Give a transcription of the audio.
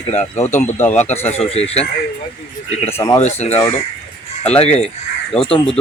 ఇక్కడ Gautam Buddha walkers association ఇక్కడ సమావేశం కావడం, అలాగే గౌతమ్ బుద్ధుడు.